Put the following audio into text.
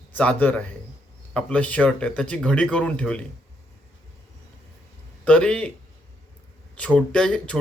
चादर आहे, आपलं शर्ट आहे, त्याची घडी करून ठेवली तरी छोट्या.